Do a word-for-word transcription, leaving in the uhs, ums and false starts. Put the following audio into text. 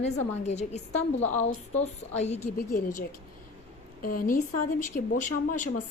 Ne zaman gelecek? İstanbul'a Ağustos ayı gibi gelecek. Ee, Nisa demiş ki boşanma aşaması.